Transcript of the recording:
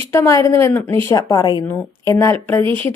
ഇഷ്ടമായിരുന്നുവെന്നും നിഷ പറയുന്നു. എന്നാൽ പ്രതീക്ഷിച്ച.